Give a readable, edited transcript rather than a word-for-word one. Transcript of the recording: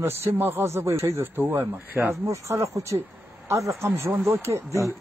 نسي مغازه به شی درته ووایم. زموږ خلک خو چې هر رقم ژوند وکړي، دوی.